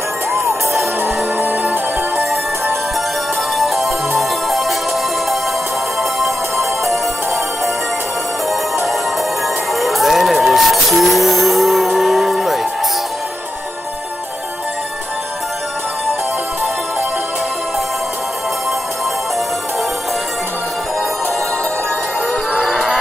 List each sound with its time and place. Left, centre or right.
0.3 s music: right
1.0 s music: right
3.5 s music: centre
6.1 s music: centre
9.8 s music: centre
22.5 s a sound: centre